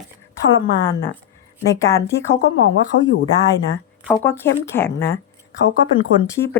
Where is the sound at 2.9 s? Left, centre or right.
Left.